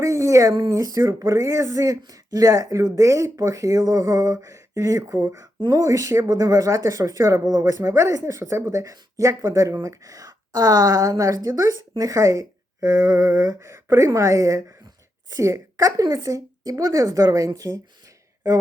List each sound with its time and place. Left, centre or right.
0.0 s speech: right
1.3 s speech: right